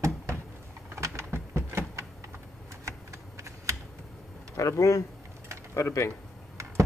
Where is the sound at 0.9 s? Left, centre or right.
Right.